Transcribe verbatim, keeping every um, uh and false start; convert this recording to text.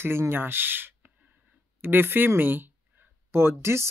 Clean nyash. You dey feel me? But this.